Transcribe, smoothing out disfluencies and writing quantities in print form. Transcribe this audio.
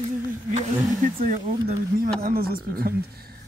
Wir essen die Pizza hier oben, damit niemand anders was bekommt.